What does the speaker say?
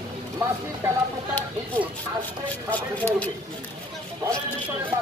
মাছি, তেলাপোকা, ইঁদুর আসবে, খাবে, মরবে। ঘরের ভিতরে।